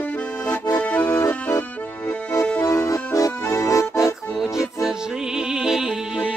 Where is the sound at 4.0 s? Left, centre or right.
Centre.